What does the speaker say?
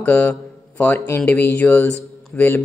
For individuals will